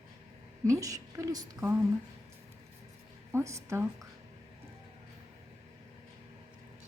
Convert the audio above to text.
Між пелюстками. Ось так.